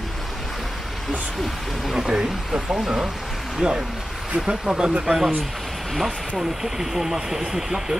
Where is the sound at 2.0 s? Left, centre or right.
Centre.